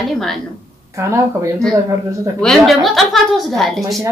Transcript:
ማለት ነው። Kanaaf kabajamtoota fi hordoftoota ወይም ደግሞ ጠልፋ ትወስድሃለች።